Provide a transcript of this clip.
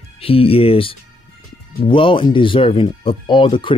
He is well and deserving of all the criticism.